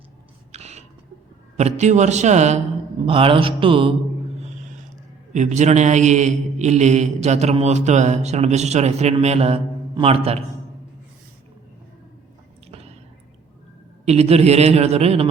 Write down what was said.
ಪ್ರತಿ ವರ್ಷ ಬಹಳಷ್ಟು ವಿಜೃಂಭಣೆಯಾಗಿ ಇಲ್ಲಿ ಜಾತ್ರಾ ಮಹೋತ್ಸವ ಶರಣ ಬಸವೇಶ್ವರ ಹೆಸರಿನ ಮೇಲೆ ಮಾಡ್ತಾರೆ. ಇಲ್ಲಿದ್ದರು ಹಿರಿಯರು ಹೇಳಿದ್ರು ನಮ್ಮ.